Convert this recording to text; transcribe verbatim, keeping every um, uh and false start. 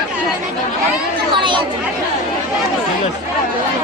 ঠিক আছে।